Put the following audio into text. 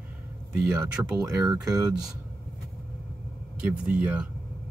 The triple error codes give the